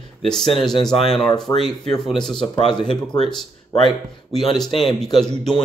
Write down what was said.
The sinners in Zion are afraid, fearfulness to surprise the hypocrites, right? We understand because you're doing